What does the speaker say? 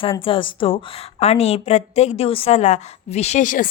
असतो आणि प्रत्येक दिवसाला विशेष.